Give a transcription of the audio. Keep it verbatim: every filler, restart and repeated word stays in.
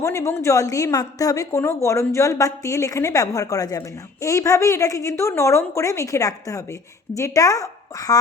এবং জল দিয়ে মাখতে হবে, কোনো গরম জল বা তেল এখানে ব্যবহার করা যাবে না। এইভাবেই এটাকে কিন্তু নরম করে মেখে রাখতে হবে, যেটা।